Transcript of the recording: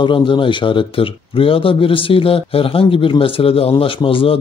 Davrandığına işarettir. Rüyada birisiyle herhangi bir meselede anlaşmazlığa